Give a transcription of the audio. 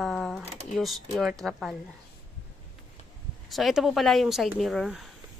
Use your trapal. So, ito po pala yung side mirror.